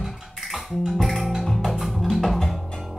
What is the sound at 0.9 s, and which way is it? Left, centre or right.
Music, centre.